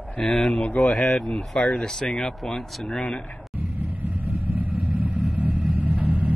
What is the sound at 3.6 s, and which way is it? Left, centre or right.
Vehicle, right.